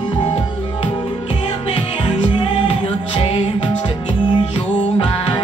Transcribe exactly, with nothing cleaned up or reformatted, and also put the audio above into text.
Give me a chance to ease your mind.